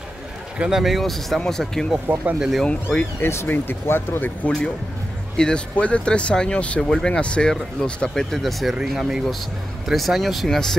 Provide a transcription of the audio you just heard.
¿Qué onda, amigos? Estamos aquí en Huajuapan de León. Hoy es 24 de julio y después de 3 años se vuelven a hacer los tapetes de aserrín, amigos. 3 años sin hacer.